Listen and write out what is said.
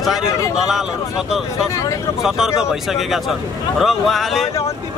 कर्मचारीहरू, दलालहरू सतर्क भइसकेका छन् र उहाँले।